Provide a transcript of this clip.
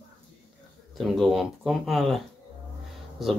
Tym gołąbkom, ale.